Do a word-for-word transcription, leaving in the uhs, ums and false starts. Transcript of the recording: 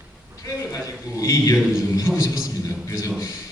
프렘을 가지고 이 이야기를 좀 하고 싶었습니다. 그래서.